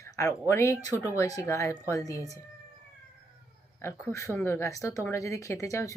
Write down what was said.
আর অনেক ছোট বয়সী গায়ে ফল দিয়েছে, আর খুব সুন্দর গাছ। তো তোমরা যদি খেতে চাও।